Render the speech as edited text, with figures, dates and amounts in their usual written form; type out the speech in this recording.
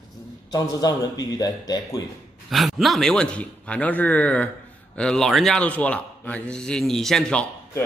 长子长孙必须得贵的。那没问题，反正是，老人家都说了啊，你先挑。对。